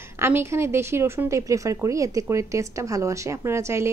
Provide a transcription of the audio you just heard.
আমি এখানে দেশি রসুনটাই প্রেফার করি, এতে করে টেস্টটা ভালো আসে। আপনারা চাইলে